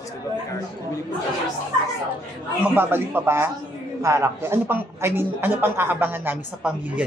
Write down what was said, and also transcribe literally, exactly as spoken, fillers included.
Magbabalik pa ba character? Ano pang, I mean, ano pang aabangan namin sa pamilya?